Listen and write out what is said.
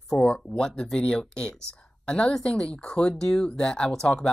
for what the video is. Another thing that you could do that I will talk about